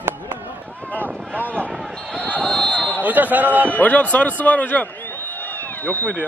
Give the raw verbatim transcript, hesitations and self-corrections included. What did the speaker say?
Hoca sarı var. Hocam sarısı var hocam. Yok muydu ya?